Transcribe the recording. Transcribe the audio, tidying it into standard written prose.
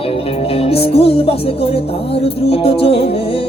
School বাসে করে তার দ্রুত চলে।